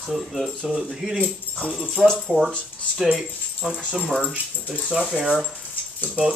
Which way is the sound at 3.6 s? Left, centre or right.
Right.